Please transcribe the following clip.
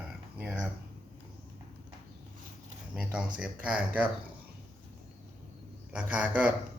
เนี่ยครับ ไม่ต้องเซฟข้างก็ ราคาก็